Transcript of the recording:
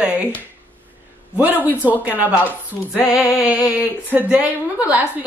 What are we talking about today? Today, remember last week